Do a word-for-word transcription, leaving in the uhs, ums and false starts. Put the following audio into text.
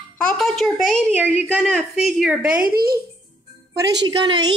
How about your baby? Are you gonna feed your baby? What is she gonna eat?